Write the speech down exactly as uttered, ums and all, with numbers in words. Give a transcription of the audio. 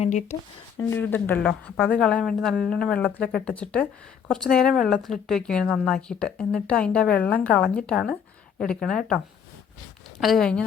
വേണ്ടിയിട്ട് അതിന്റെ ഒരു ഇതുണ്ടല്ലോ, അപ്പോൾ അത് കളയാൻ വേണ്ടി നല്ലോണം വെള്ളത്തിലൊക്കെ ഇട്ടിച്ചിട്ട് കുറച്ച് നേരം വെള്ളത്തിലിട്ട് വയ്ക്കും ഇങ്ങനെ നന്നാക്കിയിട്ട്. എന്നിട്ട് അതിന്റെ ആ വെള്ളം കളഞ്ഞിട്ടാണ് എടുക്കണത് കേട്ടോ. അത് കഴിഞ്ഞ്.